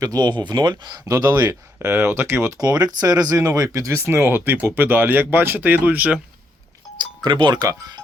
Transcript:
Підлогу в ноль. Додали отакий от коврик, це резиновий, підвісного типу педалі, як бачите, йдуть вже. Приборка.